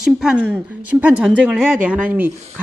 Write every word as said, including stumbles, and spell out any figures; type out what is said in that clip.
심판 심판 전쟁을 해야 돼. 하나님이.